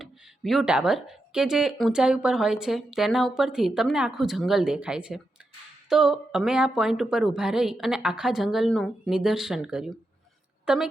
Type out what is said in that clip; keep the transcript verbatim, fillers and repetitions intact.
View tower કે જે ઊંચાઈ ઉપર હોય છે, તેના ઉપરથી તમને આખું જંગલ દેખાય છે. તો અમે આ પોઈન્ટ ઉપર ઊભા રહી અને આખા જંગલનું નિદર્શન કર્યું. તમે.